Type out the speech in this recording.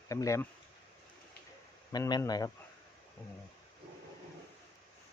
แหลมๆแม่นๆหน่อยครับ